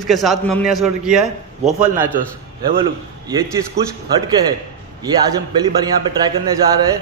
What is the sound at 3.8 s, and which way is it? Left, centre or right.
Speech, right.